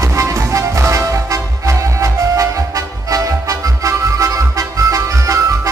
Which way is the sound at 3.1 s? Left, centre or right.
Right.